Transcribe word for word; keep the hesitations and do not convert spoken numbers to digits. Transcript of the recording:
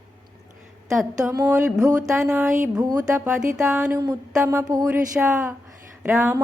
തത്വമോത്ഭൂതനായി ഭൂതപതിതാനുമുത്തമ പൂരുഷ. Rama.